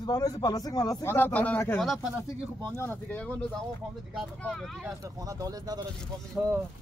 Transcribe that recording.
پلاستیک ملاستیک والا پلاستیک خب بامیان است دیگه، یگان روز هوا فهمیدی دیگه خاک دیگه است، خانه دالز نداره دیگه فهمیدی.